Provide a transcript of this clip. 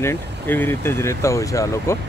એવી રીતે જ રહેતા હોય છે આ લોકો.